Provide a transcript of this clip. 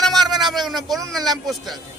মারবেন আপনি বলুন না ল্যাম্পপোস্টটা।